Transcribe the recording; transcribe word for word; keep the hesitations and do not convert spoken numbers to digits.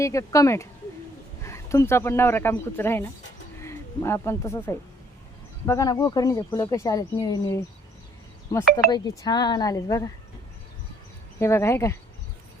एक कमेंट, तुमचा पण नवरा काम कुचर आहे ना, मग आपण तसंच आहे. बघा ना, गोकर्णीचे फुलं कसे आलेत, निळे निळे, मस्तपैकी छान आलेत बघा. हे बघा, आहे का?